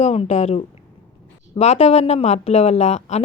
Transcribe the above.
ఉంటారు. వాతావరణ మార్పుల వల్ల.